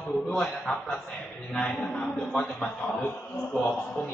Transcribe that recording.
ดูด้วยนะครับ กระแสเป็นยังไงนะครับ เดี๋ยวก็จะมาเจาะลึกตัวของพวกนี้